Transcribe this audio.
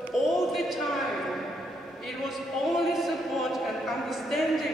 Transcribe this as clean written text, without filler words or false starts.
All the time, it was only support and understanding.